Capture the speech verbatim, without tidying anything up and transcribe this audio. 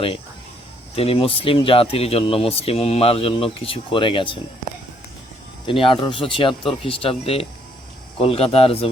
তিনি মুসলিম জাতির জন্য, মুসলিম উম্মার জন্য কিছু করে গেছেন। তিনি আঠারোশো ছিয়াত্তর খ্রিস্টাব্দে কলকাতার।